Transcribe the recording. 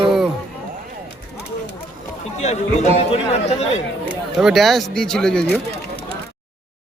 তবে ড্যাশ দিয়েছিল যদিও।